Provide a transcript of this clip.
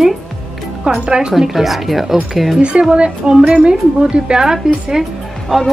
Contrast में किया है। ओके। इसे बोले ओम्ब्रे में बहुत ही प्यारा पीस है और।